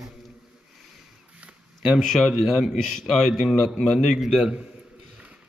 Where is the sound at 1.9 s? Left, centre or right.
Centre.